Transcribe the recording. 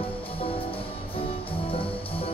(no speech)